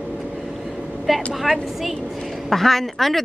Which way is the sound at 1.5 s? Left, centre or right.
Centre.